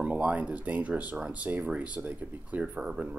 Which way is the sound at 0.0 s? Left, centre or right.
Centre.